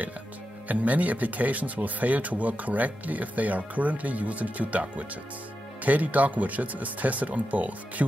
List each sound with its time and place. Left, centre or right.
0.7 s speech: right